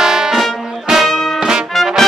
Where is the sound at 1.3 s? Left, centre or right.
Centre.